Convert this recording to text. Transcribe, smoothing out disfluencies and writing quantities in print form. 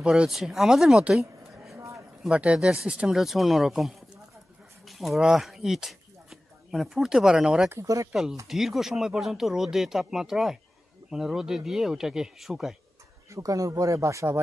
পরে হচ্ছে আমাদের মতোই, বাট এদের সিস্টেমটা হচ্ছে অন্যরকম। ওরা ইট মানে পুড়তে পারে না, ওরা কী করে একটা দীর্ঘ সময় পর্যন্ত রোদে তাপমাত্রায় মানে রোদে দিয়ে ওইটাকে শুকায়, শুকানোর পরে বাসা।